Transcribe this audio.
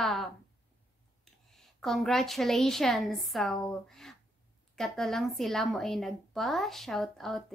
Congratulations. So, kato lang sila mo ay nagpa shout out.